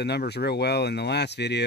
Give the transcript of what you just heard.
The numbers real well in the last video.